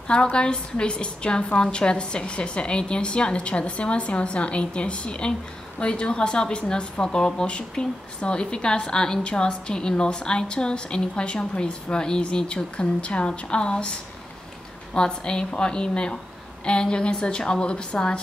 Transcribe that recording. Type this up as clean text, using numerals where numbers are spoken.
Hello guys, this is John from Trade668.cn and Trade777.ca. We do wholesale business for global shipping. So if you guys are interested in those items, any question, please feel easy to contact us, WhatsApp or email. And you can search our website.